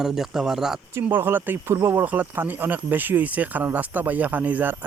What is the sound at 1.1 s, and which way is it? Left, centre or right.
Speech, right.